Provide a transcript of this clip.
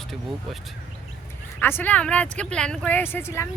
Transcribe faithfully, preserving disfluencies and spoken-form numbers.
বহু কষ্টে। আসলে আমরা আজকে প্ল্যান করে এসেছিলাম।